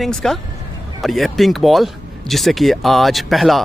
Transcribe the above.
Innings का। और ये पिंक बॉल जिससे कि आज पहला।